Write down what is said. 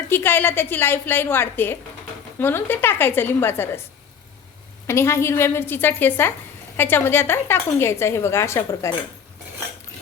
टिकायला त्याची लाईफलाईन वाढते, म्हणून ते टाकायचं लिंबाचा रस. आणि हा हिरव्या मिरचीचा ठेसा ह्याच्यामध्ये आता टाकून घ्यायचा. हे बघा, अशा प्रकारे.